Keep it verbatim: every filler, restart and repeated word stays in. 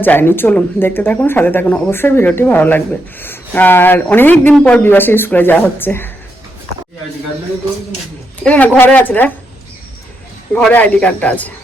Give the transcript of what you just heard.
যায়নি। চলুন দেখতে থাকুন, সাথে থাকুন, অবশ্যই ভিডিওটি ভালো লাগবে। আর অনেক দিন পর বিবাসী স্কুলে যাওয়া হচ্ছে। এটা না ঘরে আছে, দেখ ঘরে আইডি কার্ডটা আছে।